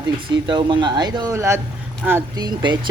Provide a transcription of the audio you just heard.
Ating sitaw mga idol at ating pecha.